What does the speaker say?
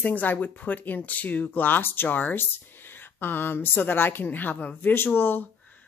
Things I would put into glass jars so that I can have a visual.